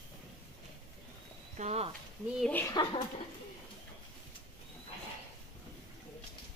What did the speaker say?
ก็นี่เลยค่ะ